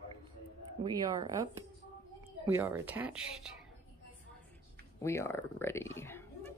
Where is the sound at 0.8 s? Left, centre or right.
Centre.